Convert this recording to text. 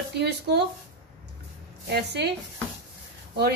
करती हूँ इसको ऐसे और।